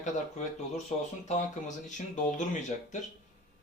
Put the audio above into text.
Kadar kuvvetli olursa olsun tankımızın içini doldurmayacaktır.